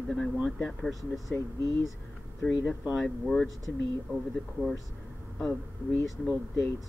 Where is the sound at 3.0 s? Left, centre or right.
Centre.